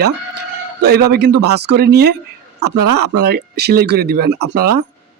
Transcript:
তো এইভাবে কিন্তু ভাঁজ করে নিয়ে আপনারা আপনারা সেলাই করে দিবেন আপনারা।